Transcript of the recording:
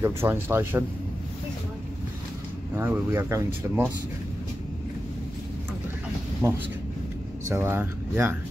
Train station. You know, we are going to the mosque. So yeah.